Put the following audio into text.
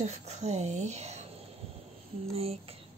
Of clay, make.